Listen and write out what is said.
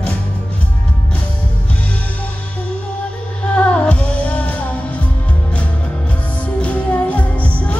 Kohta nuolen haavoja, syviä ja.